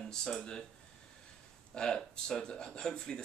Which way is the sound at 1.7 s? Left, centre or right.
Centre.